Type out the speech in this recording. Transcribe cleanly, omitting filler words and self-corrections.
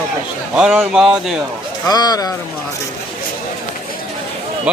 Har Har Mahadev. Har Har Mahadev.